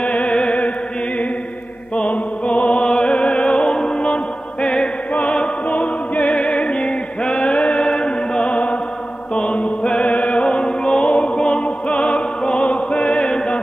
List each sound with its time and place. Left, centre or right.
0.0 s music: left
2.0 s music: left